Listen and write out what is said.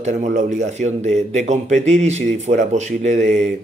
Tenemos la obligación de competir y, si fuera posible, de